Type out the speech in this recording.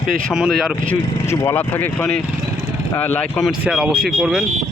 Page সম্বন্ধে আরও কিছু কিছু বলার থাকে একটুখানি like, comment, share অবশ্যই করবেন।